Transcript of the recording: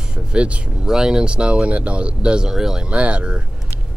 If it's raining, snowing, it doesn't really matter.